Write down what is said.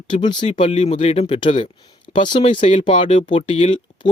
CCC பள்ளி முதலிடம் பெற்றது. பசுமை செயல்பாடு போட்டியில்.